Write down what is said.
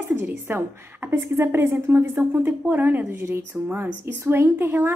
Nesta direção, a pesquisa apresenta uma visão contemporânea dos direitos humanos e sua interrelação.